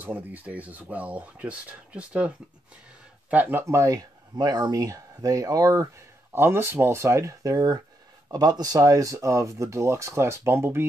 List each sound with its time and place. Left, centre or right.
0.0 s speech: right
4.4 s speech: right
6.3 s speech: right